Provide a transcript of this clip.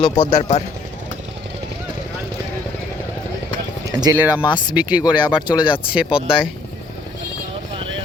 পদ্মার পার। জেলেরা মাছ বিক্রি করে আবার চলে যাচ্ছে পদ্মায়।